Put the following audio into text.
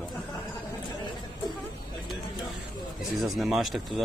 Jestli zas nemáš, tak to.